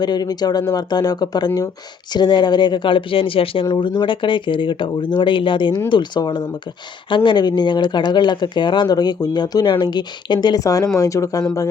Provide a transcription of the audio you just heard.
അവരൊരുമിച്ച് അവിടെ നിന്ന് വർത്തമാനമൊക്കെ പറഞ്ഞു. ഇച്ചിരി നേരം അവരെയൊക്കെ കളിപ്പിച്ചതിന് ശേഷം ഞങ്ങൾ ഉഴുന്നുവടക്കടയിൽ കയറി കേട്ടോ. ഉഴുന്നുവടയില്ലാതെ എന്ത് ഉത്സവമാണ് നമുക്ക്. അങ്ങനെ പിന്നെ ഞങ്ങൾ കടകളിലൊക്കെ കയറാൻ തുടങ്ങി. കുഞ്ഞാത്തൂനാണെങ്കിൽ എന്തെങ്കിലും സാധനം വാങ്ങിച്ചു കൊടുക്കാമെന്നും പറഞ്ഞ്.